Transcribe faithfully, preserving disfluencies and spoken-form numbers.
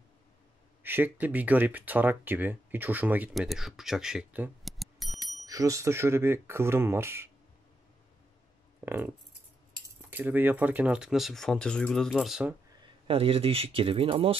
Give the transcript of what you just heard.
Şekli bir garip, tarak gibi. Hiç hoşuma gitmedi şu bıçak şekli. Şurası da şöyle bir kıvrım var. Yani bu kelebeği yaparken artık nasıl bir fantezi uyguladılarsa her yeri değişik kelebeğin ama.